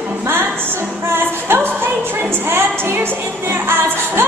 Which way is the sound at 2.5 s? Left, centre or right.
Right.